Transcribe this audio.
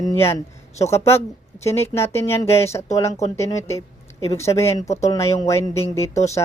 Yan. So kapag chinik natin yan guys at walang continuity, ibig sabihin putol na yung winding dito sa